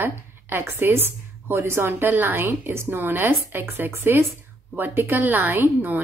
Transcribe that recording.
Axis. Horizontal line is known as x-axis, vertical line known